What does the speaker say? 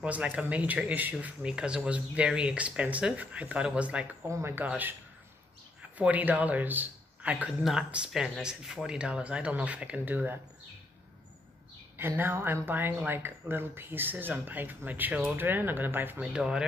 Was like a major issue for me because it was very expensive. I thought it was like, oh my gosh, $40 I could not spend. I said, $40, I don't know if I can do that. And now I'm buying like little pieces. I'm buying for my children. I'm going to buy for my daughter.